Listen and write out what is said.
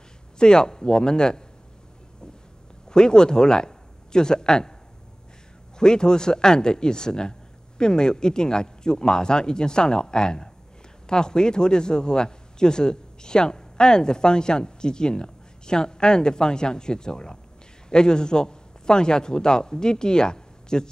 这样我们的回过头来就是岸，回头是岸的意思呢，并没有一定啊，就马上已经上了岸了。他回头的时候啊，就是向岸的方向接近了，向岸的方向去走了。也就是说，放下屠刀，立地啊，就。